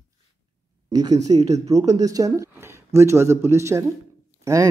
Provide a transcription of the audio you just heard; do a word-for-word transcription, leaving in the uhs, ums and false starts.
You can see it has broken this channel, which was a bullish channel, and